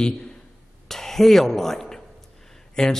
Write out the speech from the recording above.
tail light. And